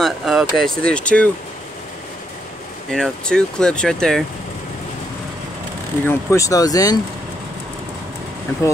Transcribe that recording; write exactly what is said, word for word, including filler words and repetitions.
Okay, so there's two, you know, two clips right there. You're gonna push those in and pull.